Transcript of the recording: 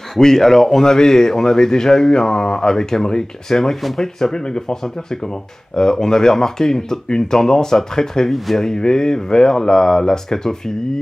Oui, alors on avait déjà eu un avec Aymeric, c'est Aymeric Lompré qui s'appelait le mec de France Inter, c'est comment? On avait remarqué une tendance à très très vite dériver vers la scatophilie.